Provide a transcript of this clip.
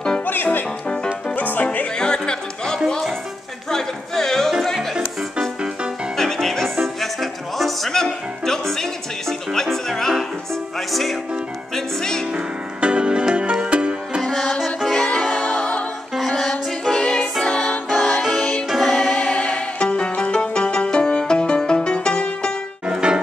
What do you think? Looks like they are Captain Bob Wallace and Private Phil Davis. Private Davis? Yes, Captain Wallace. Remember, don't sing until you see the whites of their eyes. I see them. Then sing. I love a piano. I love to hear somebody play.